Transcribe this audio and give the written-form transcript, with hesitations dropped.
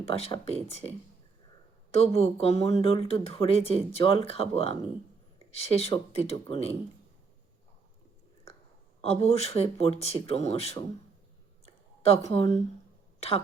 পিপাসা পেয়েছে, তবু কমণ্ডলটু ধরে যে জল খাবো আমি, সে শক্তিটুকু নেই। অবশ হয়ে পড়ছি ক্রমশ। তখন।